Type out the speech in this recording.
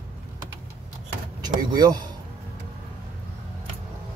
조이고요.